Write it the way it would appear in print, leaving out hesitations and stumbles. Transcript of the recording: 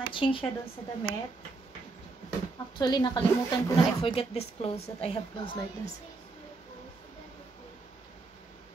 Matching siya doon sa damit. Actually, nakalimutan ko na. I forget this clothes that I have clothes like this.